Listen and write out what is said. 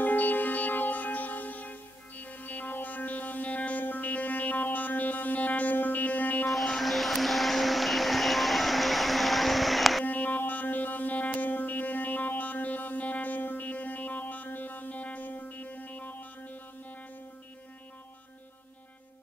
(no speech)